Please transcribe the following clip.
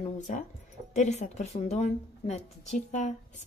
Derisa të përfundojmë me të gjitha.